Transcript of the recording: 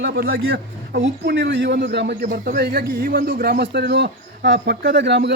ಬದಲಾಗಿ ಉಪ್ಪು ನೀರು ಈ ಒಂದು ಗ್ರಾಮಕ್ಕೆ ಬರ್ತವೆ. ಹೀಗಾಗಿ ಈ ಒಂದು ಗ್ರಾಮಸ್ಥರೇನು ಪಕ್ಕದ ಗ್ರಾಮಗಳ.